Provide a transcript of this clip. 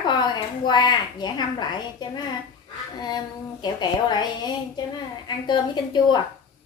Kho ngày hôm qua dạ hâm lại cho nó kẹo kẹo lại cho nó ăn cơm với canh chua.